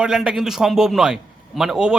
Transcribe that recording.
লাইনটা কিন্তু সম্ভব নয়, মানে।